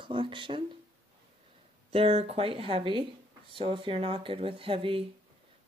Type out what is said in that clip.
Collection. They're quite heavy, so if you're not good with heavy